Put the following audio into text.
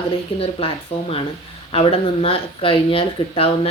ആഗ്രഹിക്കുന്ന ഒരു പ്ലാറ്റ്ഫോമാണ്. അവിടെ നിന്ന് കഴിഞ്ഞാൽ കിട്ടാവുന്ന.